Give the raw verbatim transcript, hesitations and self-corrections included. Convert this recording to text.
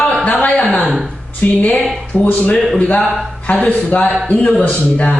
나가야만 주님의 도우심을 우리가 받을 수가 있는 것입니다.